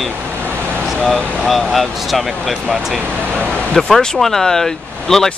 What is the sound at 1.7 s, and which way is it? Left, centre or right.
Speech, centre.